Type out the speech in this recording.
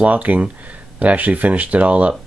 Flocking that actually finished it all up.